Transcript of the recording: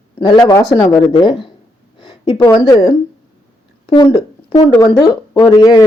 நல்லா வாசனை வருது. இப்போ வந்து பூண்டு வந்து ஒரு 7.